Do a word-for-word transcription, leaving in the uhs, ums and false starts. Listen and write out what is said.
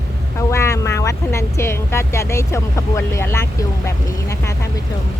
เพราะว่ามาวัดพนัญเชิงก็จะได้ชมขบวนเรือลากจูงแบบนี้นะคะท่านผู้ชม